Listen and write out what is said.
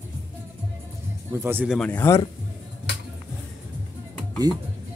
Muy fácil de manejar. Y